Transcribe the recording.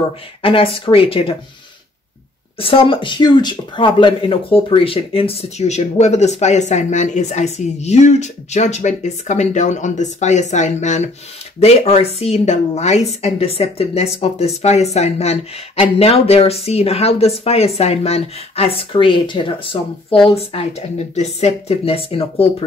And has created some huge problem in a corporation institution. Whoever this fire sign man is, I see huge judgment is coming down on this fire sign man. They are seeing the lies and deceptiveness of this fire sign man. And now they're seeing how this fire sign man has created some false and deceptiveness in a corporation.